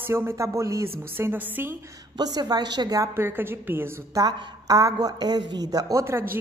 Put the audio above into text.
Seu metabolismo. Sendo assim, você vai chegar à perca de peso, tá? Água é vida. Outra dica.